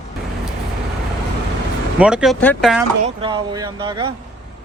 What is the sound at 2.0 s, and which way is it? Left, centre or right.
Speech, centre.